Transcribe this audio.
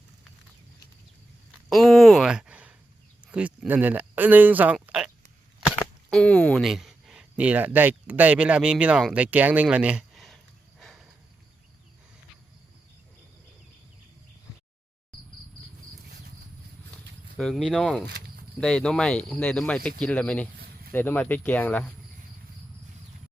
โอ้ คือนั่นแหละ หนึ่ง สอง โอ้ นี่แหละ ได้ไปแล้วพี่น้อง ได้แกงหนึ่งแล้วนี่ เบิ่งพี่น้อง ได้หน่อไม้ ได้หน่อไม้ไปกินแล้วไหมนี่ ได้หน่อไม้ไปแกงแล้ว